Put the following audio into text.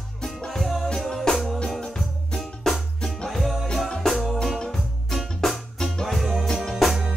(no speech)